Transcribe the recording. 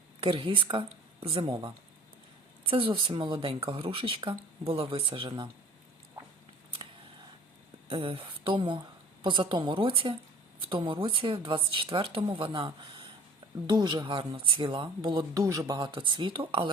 Киргизька зимова. Це зовсім молоденька грушечка була висаджена в тому, позатому році, в тому році, в 24-му, вона дуже гарно цвіла, було дуже багато цвіту, але